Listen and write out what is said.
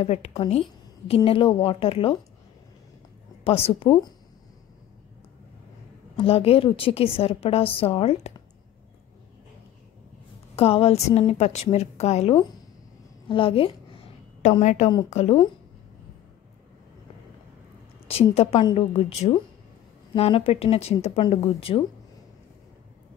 పెట్టుకొని గిన్నెలో వాటర్లో పసుపు, అలాగే రుచికి సరిపడా సాల్ట్, కావాల్సినన్ని పచ్చిమిరపకాయలు, అలాగే టొమాటో ముక్కలు, చింతపండు గుజ్జు, నానబెట్టిన చింతపండు గుజ్జు.